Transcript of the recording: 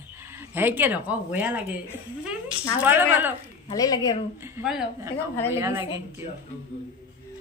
সেইকে নকওঁ, বেয়া লাগে। বলো বলো। ভালেই লাগে আৰু। বলো। ভালে লাগে।